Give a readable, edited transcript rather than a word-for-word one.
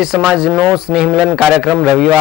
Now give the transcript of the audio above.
સમાજનો સ્નેહમિલન કાર્યક્રમ રવિવાર.